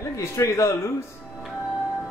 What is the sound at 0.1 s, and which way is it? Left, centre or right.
Speech, left.